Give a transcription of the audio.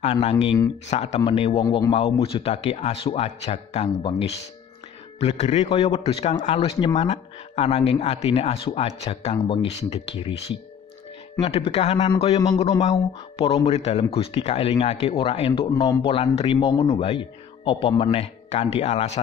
Ananging saktemene wong-wong mau mujudake asu ajag kang wengis. Blegere kaya wedhus kang alus nyemanak, ananging atine asu ajag kang wengis ndegirisi. Ngadepi kahanan kaya mengkono mau, para murid dalem Gusti kaelingake ora entuk nampa lan nrima ngono wae. Apa meneh kanthi alasan.